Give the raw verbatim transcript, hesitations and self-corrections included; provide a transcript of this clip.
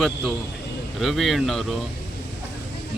ಇವತ್ತು ರವಿ ಅಣ್ಣವರು.